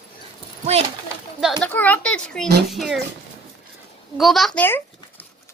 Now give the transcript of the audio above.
Wait, the corrupted screen is here. Go back there.